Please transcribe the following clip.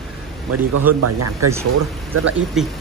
Mới đi có hơn 7.000 cây số thôi, rất là ít đi.